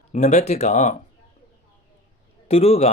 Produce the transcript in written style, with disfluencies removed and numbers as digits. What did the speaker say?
နံပါတ်1ကသူတို့က